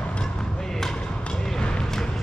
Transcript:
可以，可以。